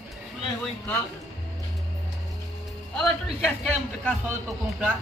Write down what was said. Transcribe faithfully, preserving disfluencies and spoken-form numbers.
Tu levou em casa. Ela tu disseste que era muita caçola pra eu comprar.